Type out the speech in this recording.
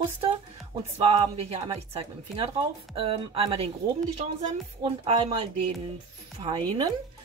Kruste. Und zwar haben wir hier einmal, ich zeige mit dem Finger drauf, einmal den groben Dijon-Senf und einmal den feinen.